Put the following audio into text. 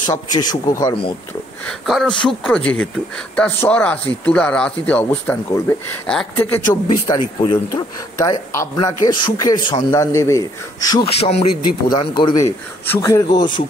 সবচেয়ে সুখকর মুহূর্ত, কারণ শুক্র যেহেতু তার স্বরাশি তুলা রাশিতে অবস্থান করবে 1 থেকে 24 তারিখ পর্যন্ত, তাই আপনাকে সুখের সন্ধান দেবে, সুখ সমৃদ্ধি প্রদান করবে, সুখের গ্রহ।